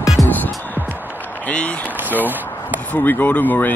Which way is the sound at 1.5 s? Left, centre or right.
Centre.